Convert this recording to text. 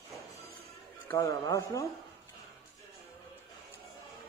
Scala maslom.